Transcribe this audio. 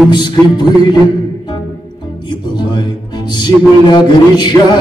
Югской пыли, и была им земля горяча.